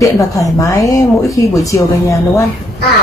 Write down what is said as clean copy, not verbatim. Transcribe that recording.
Tiện và thoải mái mỗi khi buổi chiều về nhà nấu ăn.